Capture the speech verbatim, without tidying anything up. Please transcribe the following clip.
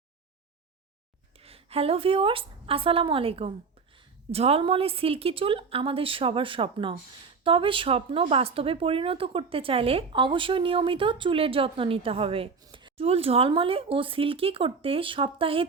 Hello viewers, আসসালামু আলাইকুম। ঝলমলে সিল্কি চুল আমাদের সবার স্বপ্ন। তবে স্বপ্ন বাস্তবে পরিণত করতে চাইলে অবশ্যই নিয়মিত চুলের যত্ন নিতে হবে। চুল ঝলমলে ও সিল্কি করতে সপ্তাহে